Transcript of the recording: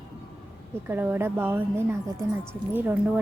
ఇక్కడ కూడా బాగుంది, నాకైతే నచ్చింది. రెండు.